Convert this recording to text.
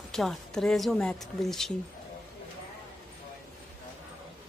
Aqui, ó, 13 o metro, que bonitinho.